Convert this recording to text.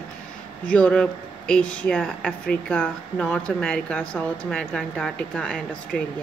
Europe, Asia, Africa, North America, South America, Antarctica and Australia.